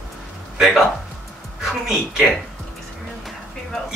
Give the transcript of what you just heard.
내가 흥미 있게 Really happy about.